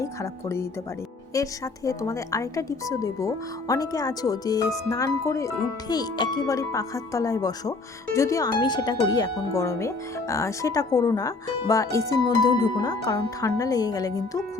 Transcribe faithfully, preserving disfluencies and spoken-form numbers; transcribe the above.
খারাপ করে দিতে পারে। এর সাথে তোমাদের আরেকটা টিপসও দেবো। অনেকে আছো যে স্নান করে উঠেই একেবারে পাখার তলায় বসো, যদিও আমি সেটা করি এখন গরমে, সেটা করো না বা এসির মধ্যেও ঢুকো না, কারণ ঠান্ডা লেগে গেলে কিন্তু।